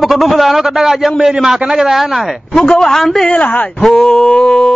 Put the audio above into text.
Kudhufdaano ka dhagaajang meeli mahakanagadaanahe. Mugga waxaan dhihi lahay.